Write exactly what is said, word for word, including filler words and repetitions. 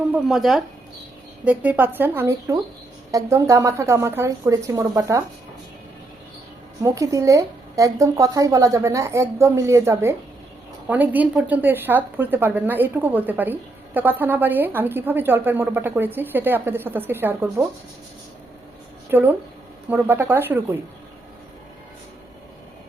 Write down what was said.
অসম্ভব মজার, দেখতেই পাচ্ছেন আমি একটু একদম গামাখা গামাখা করেছি মোরব্বাটা। মুখে দিলে একদম কথাই বলা যাবে না, একদম মিলিয়ে যাবে। অনেক দিন পর্যন্ত এর স্বাদ ভুলতে পারবেন না, এইটুকু বলতে পারি। তো কথা না বাড়িয়ে আমি কিভাবে জলপাইয়ের মোরব্বাটা করেছি সেটাই আপনাদের সাথে আজকে শেয়ার করব। চলুন মোরব্বাটা করা শুরু করি।